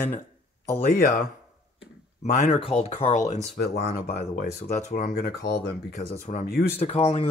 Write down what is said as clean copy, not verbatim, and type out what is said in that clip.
And Aaliyah, mine are called Carl and Svetlana, by the way, so that's what I'm going to call them because that's what I'm used to calling